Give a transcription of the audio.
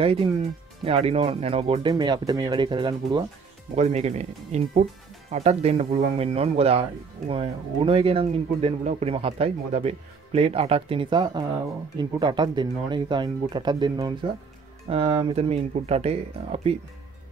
ඉතින් මේ Arduino Nano board එකෙන් මේ අපිට මේ වැඩේ කරගන්න පුළුවන්. මොකද මේකේ මේ ඉන්පුට් 8ක් දෙන්න පුළුවන් වෙන්න ඕන. මොකද Uno එකේ නම් ඉන්පුට් දෙන්න පුළුවන් උපරිම 7යි. මොකද අපි ප්ලේට් 8ක් තියෙන නිසා ඉන්පුට් 8ක් දෙන්න ඕනේ. ඒ නිසා ඉන්පුට් 8ක් දෙන්න ඕන නිසා මෙතන මේ ඉන්පුට් 8 අපි.